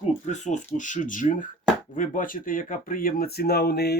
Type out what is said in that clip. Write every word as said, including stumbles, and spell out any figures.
Присоску Шиджинг. Ви бачите, яка приємна ціна у неї.